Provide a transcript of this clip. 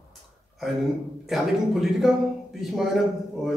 Einen ehrlichen Politiker, wie ich meine.